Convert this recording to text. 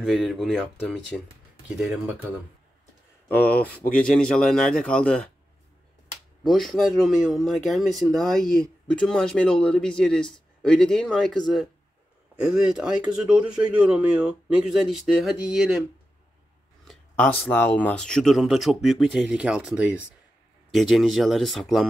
Verir bunu yaptığım için. Gidelim bakalım. Of, bu gece ninjaları nerede kaldı? Boş ver Romeo, onlar gelmesin daha iyi. Bütün marshmallowları biz yeriz. Öyle değil mi Ay Kızı? Evet, Ay Kızı doğru söylüyor Romeo. Ne güzel işte, hadi yiyelim. Asla olmaz. Şu durumda çok büyük bir tehlike altındayız. Gece ninjaları saklanma.